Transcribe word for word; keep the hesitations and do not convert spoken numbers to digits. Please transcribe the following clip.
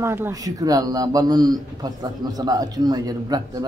Şükür Allah'a balon patlatmasına açılmayacak bıraktılar.